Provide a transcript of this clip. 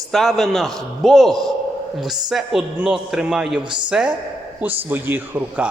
Обставинах Бог все одно тримає все у своїх руках.